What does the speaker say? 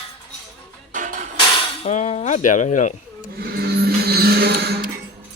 เดี๋ยวนะพี่น้อง